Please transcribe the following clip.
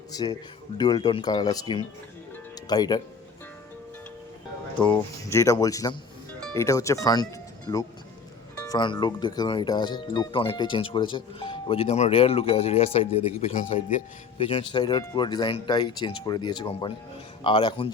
হচ্ছে dual tone colour scheme গাড়িটার। তো যেটা বলছিলাম, এইটা হচ্ছে front look. Front look দেখে এটা আছে, লুকটা অনেকটাই চেঞ্জ করেছে। এবার যদি আমরা রেয়ার লুকে আছি, রেয়ার সাইড দিয়ে দেখি, পেছন সাইড দিয়ে, পেছনের সাইডের পুরো ডিজাইনটাই চেঞ্জ করে দিয়েছে কোম্পানি। আর এখন।